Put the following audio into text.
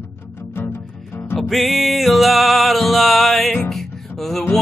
I'll be a lot like the